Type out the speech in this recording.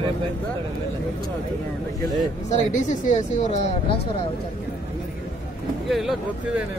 ಇವತ್ತು ನಾವು ಚುನಾವಣೆ ಗೆಲ್ತೀವಿ. ಸರ್, ಈಗ DCC ಅವರ ಟ್ರಾನ್ಸ್ಫರ್ ವಿಚಾರಕ್ಕೆ ಈಗ ಎಲ್ಲ ಗೊತ್ತಿದೆ.